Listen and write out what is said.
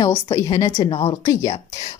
وسط إهانات عرقية.